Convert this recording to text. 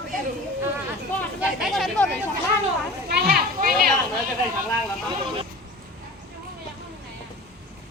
อยากได้ชั้นบนหรือชั้นล่างคะ ไปแล้วไปแล้ว จะได้ข้างล่างแล้วครับ